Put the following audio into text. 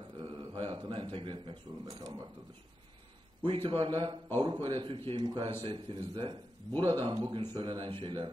Hayatına entegre etmek zorunda kalmaktadır. Bu itibarla Avrupa ile Türkiye'yi mukayese ettiğinizde buradan bugün söylenen şeyler